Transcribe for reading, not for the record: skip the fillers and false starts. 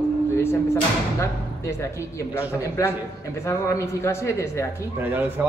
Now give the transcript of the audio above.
Tuviese que empezar a ramificar desde aquí y en plan, empezar a ramificarse desde aquí. Pero ya lo decía.